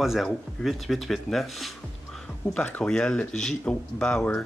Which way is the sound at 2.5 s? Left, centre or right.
Centre.